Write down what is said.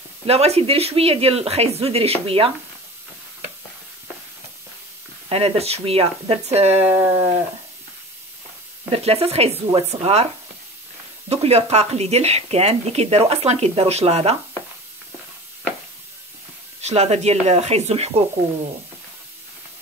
لا بغيتي ديري شوية ديال الخيزو ديري شوية، أنا درت شوية، درت ثلاثة خيزوات صغار، دوك اللي رقاق اللي ديال الحكان اللي كيداروا أصلا كيداروا شلاضه ديال خيزو محكوك.